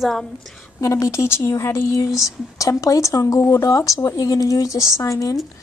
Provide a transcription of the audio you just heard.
I'm going to be teaching you how to use templates on Google Docs. So what you're going to do is just sign in.